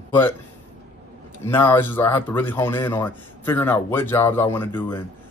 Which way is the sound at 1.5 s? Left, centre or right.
Centre.